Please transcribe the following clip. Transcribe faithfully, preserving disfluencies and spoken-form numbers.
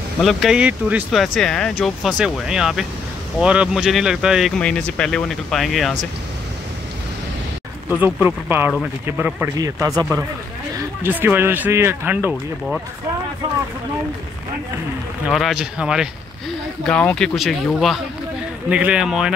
मतलब कई टूरिस्ट तो ऐसे हैं जो फंसे हुए हैं यहाँ पे, और अब मुझे नहीं लगता एक महीने से पहले वो निकल पाएंगे यहाँ से। तो जो ऊपर ऊपर पहाड़ों में देखिए बर्फ़ पड़ गई है, ताज़ा बर्फ़, जिसकी वजह से ये ठंड हो गई है बहुत। और आज हमारे गांव के कुछ एक युवा निकले हैं मुआयना।